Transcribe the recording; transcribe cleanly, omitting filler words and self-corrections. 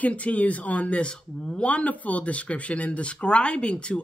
Continues on this wonderful description and describing to